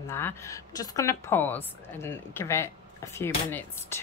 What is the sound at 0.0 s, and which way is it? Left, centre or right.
A woman's voice, centre.